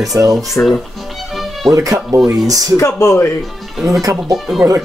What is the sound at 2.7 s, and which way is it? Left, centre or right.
Speech, left.